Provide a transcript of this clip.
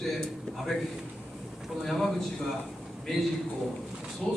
て安倍家、この山口は明治以降創